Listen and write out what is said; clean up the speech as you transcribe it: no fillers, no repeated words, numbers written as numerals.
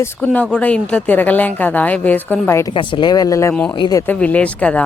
వేసుకున్నా కూడా ఇంట్లో తిరగలేం కదా, ఇవి వేసుకొని బయటకు అసలే వెళ్ళలేము. ఇదైతే విలేజ్ కదా.